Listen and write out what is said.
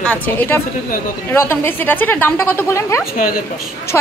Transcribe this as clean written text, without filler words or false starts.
আচ্ছা, এটা রতন ব্রেসলেট আছে। এটার দামটা কত বলেন ভাইয়া? 6500।